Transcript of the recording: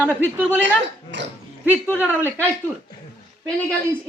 আমরা ফিত্তুর বলি না, ফিত্তুর যেটা বলি কাইস্তুর, পেনিক্যাল।